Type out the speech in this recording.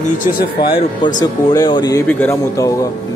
नीचे से फायर, ऊपर से कोड़े, और ये भी गर्म होता होगा।